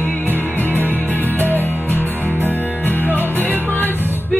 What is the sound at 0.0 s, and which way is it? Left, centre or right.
Music, left.